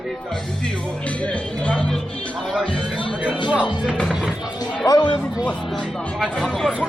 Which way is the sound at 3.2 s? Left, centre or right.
Right.